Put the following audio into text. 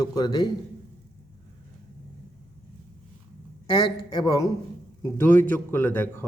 যোগ করে দিই, 1 এবং 2 যোগ করলে দেখো।